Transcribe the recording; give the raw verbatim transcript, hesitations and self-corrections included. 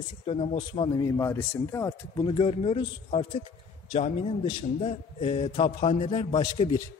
Klasik dönem Osmanlı mimarisinde artık bunu görmüyoruz. Artık caminin dışında e, tabhaneler başka bir